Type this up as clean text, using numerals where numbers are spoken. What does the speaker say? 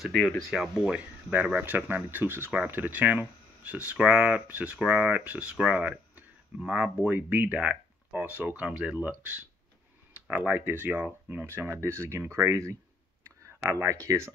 The deal, this y'all boy, Battle Rap Chuck 92. Subscribe to the channel. Subscribe, subscribe, subscribe. My boy B-Dot also comes at Lux. I like this, y'all. You know what I'm saying? Like, this is getting crazy. I like his